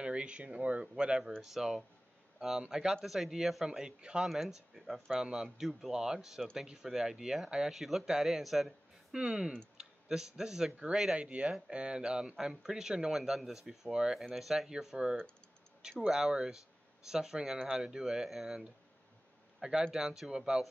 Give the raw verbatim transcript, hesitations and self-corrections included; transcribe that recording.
Generation or whatever. So um, I got this idea from a comment uh, from um, Dude Blogs, so thank you for the idea. I actually looked at it and said, hmm, this, this is a great idea, and um, I'm pretty sure no one done this before, and I sat here for two hours suffering on how to do it, and I got down to about